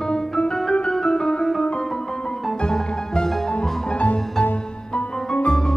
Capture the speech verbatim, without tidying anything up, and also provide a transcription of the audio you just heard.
(no speech)